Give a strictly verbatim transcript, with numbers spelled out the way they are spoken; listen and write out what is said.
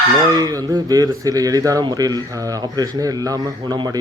நோய் வந்து வேறு சில எளிதான முறையில் ஆப்ரேஷனே இல்லாமல் குணமடை.